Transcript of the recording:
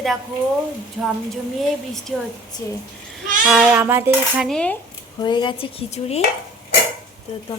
দেখো ঝমঝমিয়ে বৃষ্টি হচ্ছে, আর আমাদের এখানে হয়ে গেছে খিচুড়ি। তো।